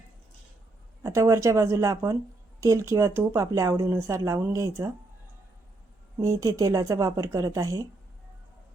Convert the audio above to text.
आता वरच्या बाजूला आपण तेल किंवा तूप आपल्या आवडीनुसार लावून घ्यायचं. मी इथे तेलाचा वापर करत आहे.